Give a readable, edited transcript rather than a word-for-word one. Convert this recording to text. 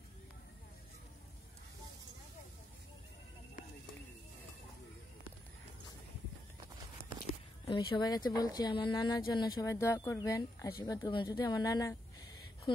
আমি সবার কাছে বলছি, আমার নানার জন্য সবাই দোয়া করবেন, আশীর্বাদ করবেন। যদি আমার নানা।